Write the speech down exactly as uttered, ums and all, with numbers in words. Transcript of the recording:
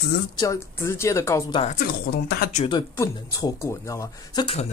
直接直接的告诉大家，这个活动大家绝对不能错过，你知道吗？这可能。